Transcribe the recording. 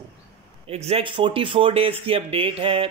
Exact 44 days की update है।